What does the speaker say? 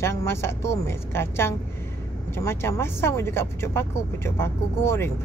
Masak tumis, kacang macam-macam. Masam juga pucuk paku, pucuk paku goreng.